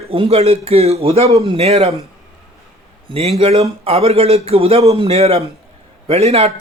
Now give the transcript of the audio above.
உங்களுக்கு உதவும் நேரம், நீங்களும் அவர்களுக்கு உதவும் நேரம். வெளிநாட்டு.